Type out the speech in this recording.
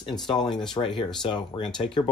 Installing this right here. So we're going to take your